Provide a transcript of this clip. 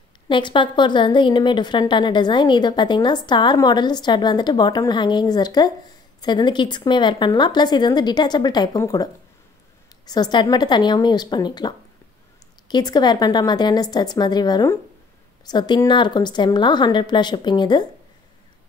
Next பார்க்க போகிறது வந்து இன்னுமே டிஃப்ரெண்ட்டான டிசைன். இது பார்த்திங்கன்னா star model stud வந்துட்டு பாட்டமில் ஹேங்கிங்ஸ் இருக்குது. ஸோ இது வந்து கிட்ஸ்க்குமே வேர் பண்ணலாம். ப்ளஸ் இது வந்து டிட்டாச்சபிள் டைப்பும் கூட. ஸோ ஸ்டட் மட்டும் தனியாகவுமே யூஸ் பண்ணிக்கலாம். கிட்ஸ்க்கு வேர் பண்ணுற மாதிரியான ஸ்டட்ஸ் மாதிரி வரும். ஸோ தின்னாக இருக்கும் ஸ்டெம்லாம். 100+ ஷிப்பிங் இது.